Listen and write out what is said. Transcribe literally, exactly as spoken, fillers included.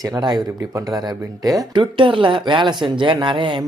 என்னடா இவர் இப்படி பண்றாரு அப்படின்ட்டு. ட்விட்டர்ல வேலை செஞ்ச நிறைய.